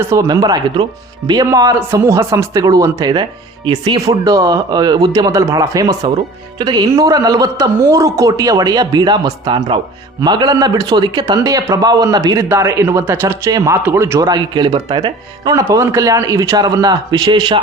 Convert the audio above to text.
Member ಆಗಿದ್ರು. BMR ಸಮೂಹ ಸಂಸ್ಥೆಗಳು ಅಂತ ಇದೆ. ಈ ಸೀ ಫುಡ್ ಉದ್ಯಮದಲ್ಲಿ ಬಹಳ ಫೇಮಸ್ ಅವರು. ಜೊತೆಗೆ 243 ಕೋಟಿಯ ಒಡೆಯ ಬೀಡಾ ಮಸ್ತಾನ್ ರಾವ್ ಮಗಳನ್ನ ಬಿಡಿಸೋದಕ್ಕೆ ತಂದೆಯ ಪ್ರಭಾವವನ್ನು ಬೀರಿದ್ದಾರೆ ಎನ್ನುವಂಥ ಚರ್ಚೆ ಮಾತುಗಳು ಜೋರಾಗಿ ಕೇಳಿ ಬರ್ತಾ ಇದೆ. ನೋಡೋಣ, ಪವನ್ ಕಲ್ಯಾಣ್ ಈ ವಿಚಾರವನ್ನ ವಿಶೇಷ.